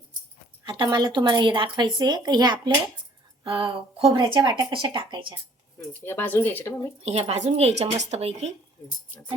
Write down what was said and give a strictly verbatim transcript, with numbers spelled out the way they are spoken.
आता मला तुम्हाला हे दाखवायचं आहे की हे आपले अं, खोबऱ्याच्या वाट्या कशा टाकायच्या. हं, या भाजून घ्यायच्या ना मम्मी? ह्या भाजून घ्यायच्या मस्तपैकी. हं.